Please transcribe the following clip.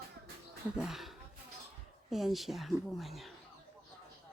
Diba? Ayan siya, ang bunga niya.